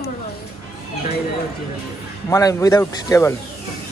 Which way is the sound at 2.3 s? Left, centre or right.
Centre.